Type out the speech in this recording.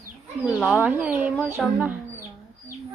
Mus lov los thiaj li muaj zaub noj.